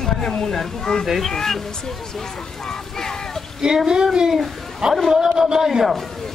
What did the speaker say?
Pane munhu ari kukuudza izvozvo. Imimi hani munoona pamaini apo.